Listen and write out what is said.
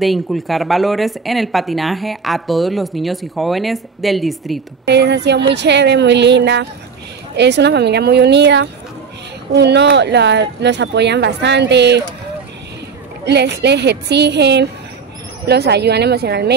De inculcar valores en el patinaje a todos los niños y jóvenes del distrito. Ha sido muy chévere, muy linda, es una familia muy unida, uno los apoyan bastante, les exigen, los ayudan emocionalmente.